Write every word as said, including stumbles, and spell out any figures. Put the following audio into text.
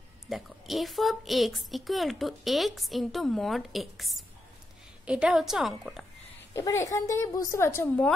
দেখো, f of x equal to x into mod x, এটা হচ্ছে অঙ্কটা। এবার এখান থেকে বুঝতে পারছো মড।